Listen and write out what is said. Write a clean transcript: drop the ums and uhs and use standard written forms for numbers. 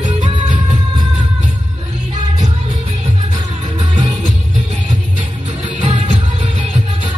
(no speech)